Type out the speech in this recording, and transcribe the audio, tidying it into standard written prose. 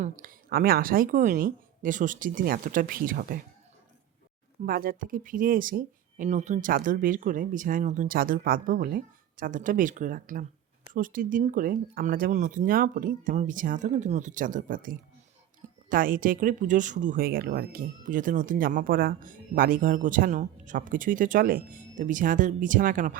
আমি আশাই করিনি যে ষষ্ঠীর দিন এতটা ভিড় হবে। বাজার থেকে ফিরে এসে এই নতুন চাদর বের করে বিছানায় নতুন চাদর পাতবো বলে চাদরটা বের করে রাখলাম। ষষ্ঠীর দিন করে আমরা যেমন নতুন জামা পরি, তেমন বিছানাতেও কিন্তু নতুন চাদর পাতি। তা এটাই করে পুজোর শুরু হয়ে গেল আর কি। পুজোতে নতুন জামা পরা, বাড়িঘর গোছানো সব কিছুই তো চলে। তো বিছানা কেন?